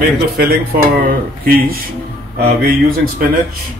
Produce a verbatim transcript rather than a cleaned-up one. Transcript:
Make the filling for quiche. Uh, we're using spinach.